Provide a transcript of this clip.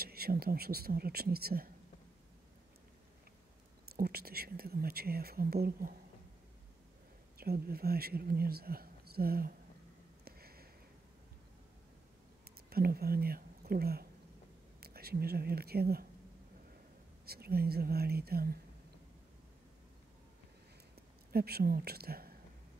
66. rocznicę uczty świętego Macieja w Hamburgu, która odbywała się również za panowania króla Kazimierza Wielkiego. Zorganizowali tam lepszą ucztę.